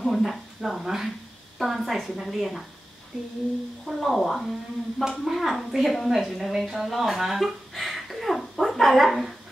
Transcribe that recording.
ฮุนอะ หล่อมาก ตอนใส่ชุดนักเรียนอะ ดี โคตรหล่ออะมาก เจตอนใส่ชุดนักเรียนก็หล่อมาก ๆก็แบบโอ๊ยตายแล้ว